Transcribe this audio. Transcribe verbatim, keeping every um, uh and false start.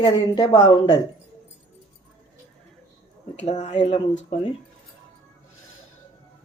తింటే బాగుండదు. ఇట్లా ఆయిల్లో ముంచుకొని.